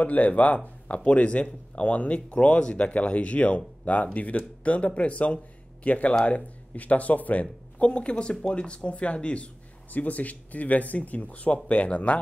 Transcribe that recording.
Pode levar a, por exemplo, a uma necrose daquela região, tá? Devido a tanta pressão que aquela área está sofrendo. Como que você pode desconfiar disso? Se você estiver sentindo que sua perna na